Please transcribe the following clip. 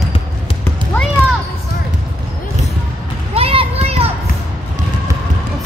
Layups! Ryan layups!